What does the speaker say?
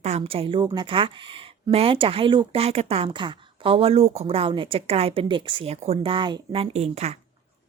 ตามใจลูกนะคะ แม้จะให้ลูกได้ก็ตามค่ะ เพราะว่าลูกของเราเนี่ยจะกลายเป็นเด็กเสียคนได้นั่นเองค่ะ